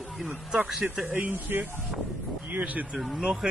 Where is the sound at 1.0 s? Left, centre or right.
Right.